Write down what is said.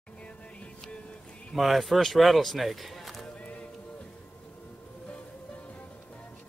My first rattlesnake.